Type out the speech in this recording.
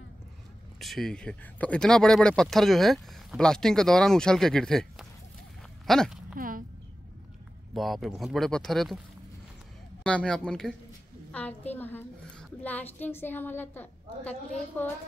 ठीक है, तो इतना बड़े बड़े पत्थर जो है ब्लास्टिंग के दौरान उछल के गिरथे, है ना? हाँ। बाप रे, बहुत बड़े पत्थर है। तो नाम है आप मन के? आरती महंत। ब्लास्टिंग से हमला तकलीफ होत।